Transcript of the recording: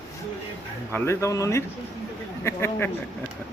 ভালোই দাও ননির।